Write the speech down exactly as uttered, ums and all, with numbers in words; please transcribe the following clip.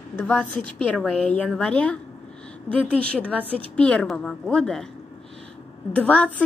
Двадцать первое января две тысячи двадцать первого года, двадцать.